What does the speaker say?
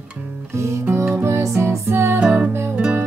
E como é sincero meu.